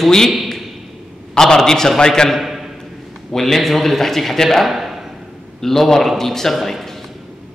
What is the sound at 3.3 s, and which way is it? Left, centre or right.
A man's voice, centre.